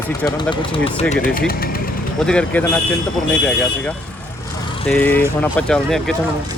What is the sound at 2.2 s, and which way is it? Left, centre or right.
Speech, centre.